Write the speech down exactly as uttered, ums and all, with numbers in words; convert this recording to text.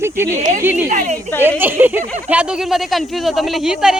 किनी किनी ह्या दोघींमध्ये कन्फ्युज होतं, म्हणजे ही तरे.